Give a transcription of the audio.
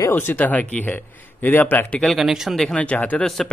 उसी तरह की है। यदि आप प्रैक्टिकल कनेक्शन देखना चाहते हैं तो इससे।